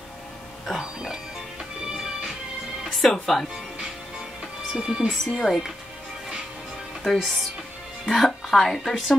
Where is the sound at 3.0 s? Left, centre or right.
Centre.